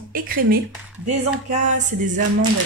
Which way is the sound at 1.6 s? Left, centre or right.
Right.